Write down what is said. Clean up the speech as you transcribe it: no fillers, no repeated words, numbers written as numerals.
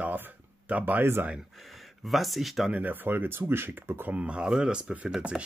Darf dabei sein. Was ich dann in der Folge zugeschickt bekommen habe, das befindet sich